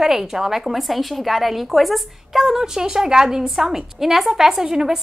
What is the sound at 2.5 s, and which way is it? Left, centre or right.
Speech, centre.